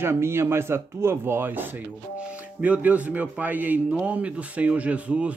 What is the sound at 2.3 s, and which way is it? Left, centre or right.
Speech, right.